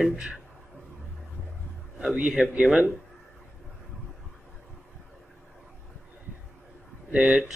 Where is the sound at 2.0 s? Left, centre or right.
Centre.